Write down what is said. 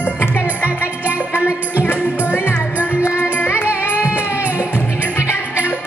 अकल का कच्चा समझ के हमको ना समझाना रे।